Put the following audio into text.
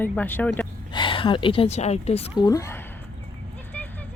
বাসা ওইটা। আর এটা হচ্ছে আরেকটা স্কুল।